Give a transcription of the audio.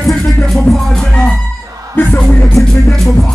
Till me get my partner. Mr. Wait till me get my partner.